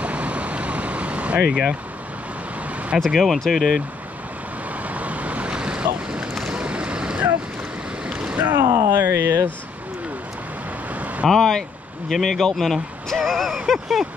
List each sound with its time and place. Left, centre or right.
0.0 s vehicle: right
1.5 s speech: centre
3.2 s speech: centre
4.8 s waves: right
6.4 s boat: right
8.5 s speech: right
11.2 s speech: centre